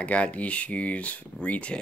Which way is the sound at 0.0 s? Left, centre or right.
Left.